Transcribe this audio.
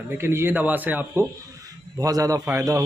लेकिन ये दवा से आपको बहुत ज़्यादा फ़ायदा।